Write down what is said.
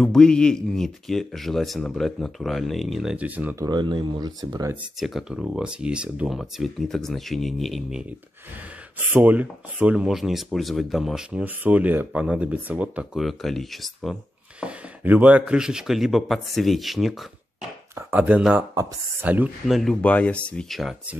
Любые нитки желательно брать натуральные. Не найдете натуральные, можете брать те, которые у вас есть дома. Цвет ниток значения не имеет. Соль. Соль можно использовать домашнюю. Соли понадобится вот такое количество. Любая крышечка, либо подсвечник. Одна абсолютно любая свеча.